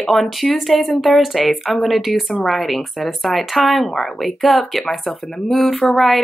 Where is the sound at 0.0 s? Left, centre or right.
Centre.